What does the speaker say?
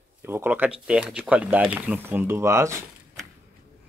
Eu vou colocar de terra de qualidade aqui no fundo do vaso.